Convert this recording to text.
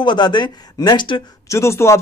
बता दें नेक्स्ट जो दोस्तों आप।